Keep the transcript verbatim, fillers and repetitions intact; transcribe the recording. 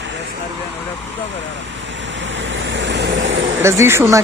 Serbian ওটা পূজা করে ওরা। এটা যিশু না।